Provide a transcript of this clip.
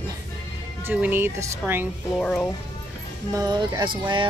Do we need the spring floral mug as well?